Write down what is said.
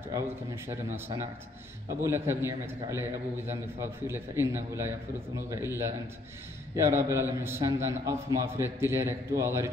E'udhu min şerri ma sana'at. Ebu leke bi ni'metike aleyye ebu bi zenbi fagfir li fe innehu la yaghfiru zunube illa ent. Ya Rabbel Alemin, senden af mağfiret dileyerek dualar.